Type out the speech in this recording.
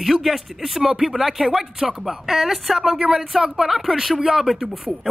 You guessed it, it's some more people that I can't wait to talk about. And this topic I'm getting ready to talk about, I'm pretty sure we all been through before. And